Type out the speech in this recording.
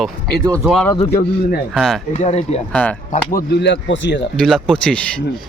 এই তো জোড়াটা তো কেউ যদি নেয়, এটা আর এটা থাকবো 2,25,000। 2,25,000।